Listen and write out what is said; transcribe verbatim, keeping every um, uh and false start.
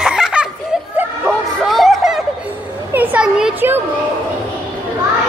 It's on YouTube.